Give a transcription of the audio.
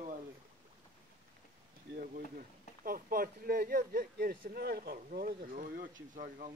Vardı. Şeye koydu. AK Partililer gel, gerisini aç kalır. Ne olacak? Yok yok, kimse aç kalmaz.